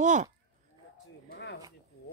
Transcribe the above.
พ่อ